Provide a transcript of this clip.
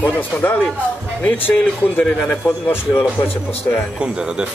Odnosno, da li Nietzsche ili Kunderina nepodnošljiva lakoća postojanja? Kundera, definitivno.